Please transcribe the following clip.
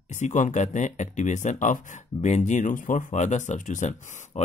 इसी को हम कहते हैं activation of benzene rings for further substitution. और।